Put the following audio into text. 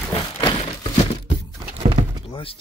Пластик.